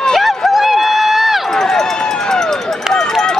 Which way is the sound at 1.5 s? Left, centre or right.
Centre.